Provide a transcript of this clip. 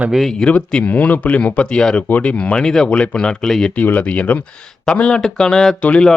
23.36 கோடி மனித உழைப்பு நாட்களை எட்டியுள்ளது என்றும், தமிழ்நாட்டுக்கான தொழிலாளர்.